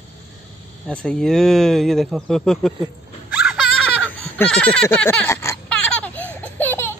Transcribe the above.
ऐसे ये देखो।